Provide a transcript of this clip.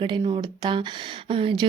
ನೋಡ್ತಾ.